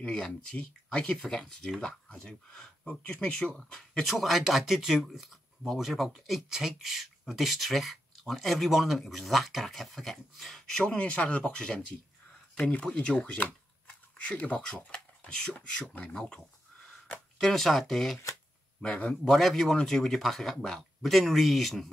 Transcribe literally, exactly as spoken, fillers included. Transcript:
Empty. I keep forgetting to do that. I do. But just make sure. It took. I, I did do, what was it, about eight takes of this trick. On every one of them, it was that that I kept forgetting. Show them the inside of the box is empty. Then you put your jokers in. Shut your box up. And shut, shut my mouth up. Then inside there, whatever, whatever you want to do with your pack of, well, within reason.